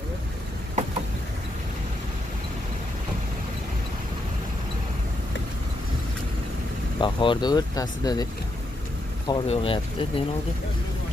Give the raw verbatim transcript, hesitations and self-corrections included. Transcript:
Bahorda o'rtasida qor yog'yapti Denovda.